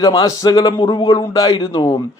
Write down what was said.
ശരീരമാസകലം മുറിവുകൾ ഉണ്ടായിരുന്നു.